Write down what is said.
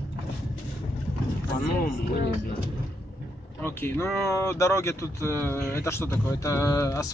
По-новому мы не знаем. Окей, ну дороги тут, это что такое? Это асфальт.